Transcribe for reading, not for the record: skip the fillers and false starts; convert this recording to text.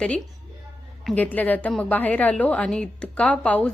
तरी घेतलं जातं. मग बाहेर आलो आणि इतका पाऊस.